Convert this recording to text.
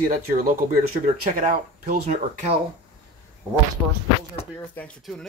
See it at your local beer distributor. Check it out. Pilsner Urquell, the world's first Pilsner beer. Thanks for tuning in.